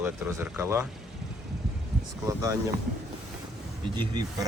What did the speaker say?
Електрозеркала з складанням, підігрів.